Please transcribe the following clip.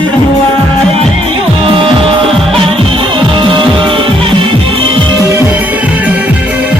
ભુવા.